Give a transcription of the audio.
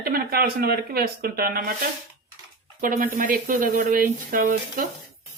అంటే మనకు కావాల్సిన వరకు వేసుకుంటాం అన్నమాట. కూడా అంటే మరి ఎక్కువగా కూడా వేయించుకోవద్దు.